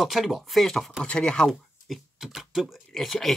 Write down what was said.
I'll tell you what, first off, I'll tell you how it